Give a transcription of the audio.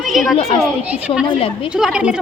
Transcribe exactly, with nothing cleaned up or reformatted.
সেগুলো আসতে একটু সময় লাগবে। তো।